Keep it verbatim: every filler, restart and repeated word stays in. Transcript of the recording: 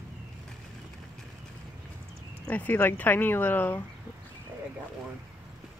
I see like tiny little... Hey, I got one.